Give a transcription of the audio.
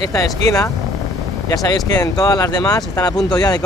Esta esquina, ya sabéis que en todas las demás están a punto ya de